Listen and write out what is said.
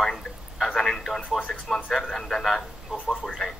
As an intern for 6 months here, and then I go for full time.